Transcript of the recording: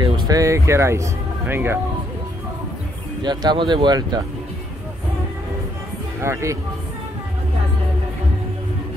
Que ustedes queráis. Venga. Ya estamos de vuelta. Aquí.